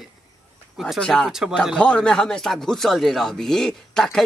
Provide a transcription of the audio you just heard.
कुछो से कुछो। घर में हमेशा घुसल जे रहबी तखन।